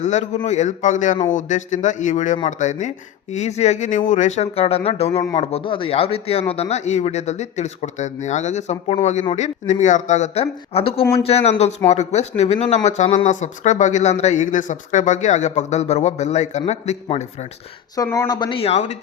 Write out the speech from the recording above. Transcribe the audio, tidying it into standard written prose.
ಎಲ್ಲರಿಗೂ ಹೆಲ್ಪ್ ಆಗಲಿ ಅನ್ನೋ ಉದ್ದೇಶದಿಂದ ಈ ವಿಡಿಯೋ ಮಾಡ್ತಾ ಇದ್ದೀನಿ. ಈಸಿಯಾಗಿ ನೀವು ರೇಷನ್ ಕಾರ್ಡನ್ನು ಡೌನ್ಲೋಡ್ ಮಾಡ್ಬೋದು. ಅದು ಯಾವ ರೀತಿ ಅನ್ನೋದನ್ನು ಈ ವಿಡಿಯೋದಲ್ಲಿ ತಿಳಿಸ್ಕೊಡ್ತಾ ಇದ್ದೀನಿ. ಹಾಗಾಗಿ ಸಂಪೂರ್ಣವಾಗಿ ನೋಡಿ, ನಿಮಗೆ ಅರ್ಥ ಆಗುತ್ತೆ. ಅದಕ್ಕೂ ಮುಂಚೆ ನಂದೊಂದು ಸ್ಮಾಲ್ ರಿಕ್ವೆಸ್ಟ್, ನೀವಿನ್ನೂ ನಮ್ಮ ಚಾನಲ್ನ ಸಬ್ಸ್ಕ್ರೈಬ್ ಆಗಿಲ್ಲ ಅಂದರೆ ಈಗಲೇ ಸಬ್ಸ್ಕ್ರೈಬ್ ಆಗಿ, ಹಾಗೆ ಪಕ್ಕದಲ್ಲಿ ಬರುವ ಬೆಲ್ ಐಕನ್ನ ಕ್ಲಿಕ್ ಮಾಡಿ ಫ್ರೆಂಡ್ಸ್. ಸೊ ನೋಡೋಣ ಬನ್ನಿ ಯಾವ ರೀತಿ.